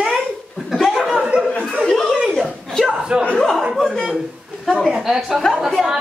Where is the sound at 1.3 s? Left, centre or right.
Centre.